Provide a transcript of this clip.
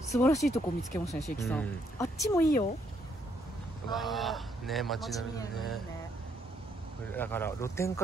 素晴らしいとこ見つけましたね、椎木さん。あっちもいいよ。うわーね、街並みのね。だから露店。